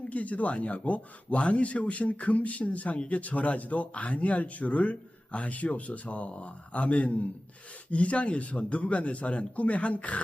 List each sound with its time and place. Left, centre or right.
0.0 s a man's voice: left